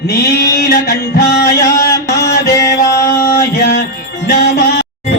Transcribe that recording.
నీలకంఠాయ దేవాయ నమః.